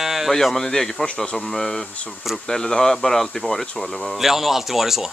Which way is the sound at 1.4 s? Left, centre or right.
Centre.